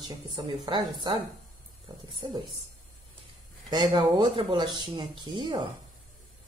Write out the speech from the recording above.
Aqui são meio frágeis, sabe? Então, tem que ser dois. Pega outra bolachinha aqui, ó.